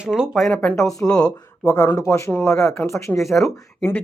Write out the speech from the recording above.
పైన పెంట్ హౌస్లో ఒక 2 పోర్షన్లాగా కన్స్ట్రక్షన్ చేశారు. ఇంటి.